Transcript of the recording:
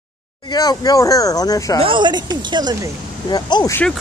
Get over here on this side. No, it ain't killing me. Yeah. Oh, shoot.